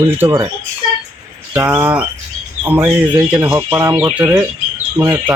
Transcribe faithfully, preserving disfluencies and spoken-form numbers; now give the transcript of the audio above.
বঞ্চিত করে। তা আমরা এই যে এইখানে হক পাড়া আম করতে মানে।